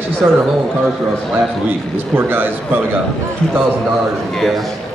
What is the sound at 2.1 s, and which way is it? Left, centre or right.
Speech, right.